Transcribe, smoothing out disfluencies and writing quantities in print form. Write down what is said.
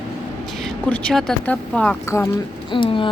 Курчата Тапака.